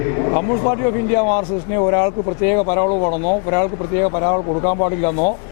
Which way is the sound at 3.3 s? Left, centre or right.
Left.